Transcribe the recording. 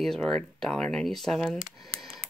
These were $1.97.